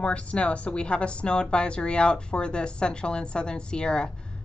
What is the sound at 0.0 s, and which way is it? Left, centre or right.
Speech, left.